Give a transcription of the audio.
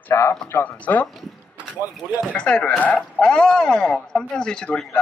자, 박종환 선수. 백사이로야. 3단 스위치 노립니다.